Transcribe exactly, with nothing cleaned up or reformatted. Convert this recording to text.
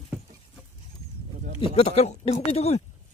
Ih, letak kalau dengkupnya juga.